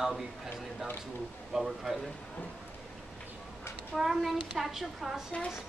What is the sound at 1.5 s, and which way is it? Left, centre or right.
Speech, centre.